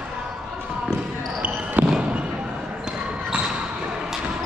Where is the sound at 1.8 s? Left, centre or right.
Right.